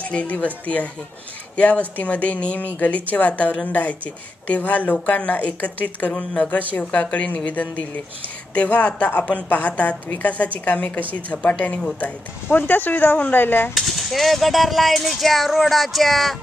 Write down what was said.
असलेली वस्ती आहे. या वस्तीमध्ये नेहमी गलिच्छ वातावरण राहायचे. तेव्हा लोकांना एकत्रित करून नगरसेवकाकडे निवेदन दिले. तेव्हा आता आपण पाहत आहात विकासाची कामे कशी झपाट्याने होत आहेत. कोणत्या सुविधा होऊन राहिल्या? हे गटार लाईनीच्या, रोडाच्या.